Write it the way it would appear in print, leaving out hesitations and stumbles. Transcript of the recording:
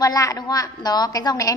Lạ đúng không ạ? Đó, cái dòng này em.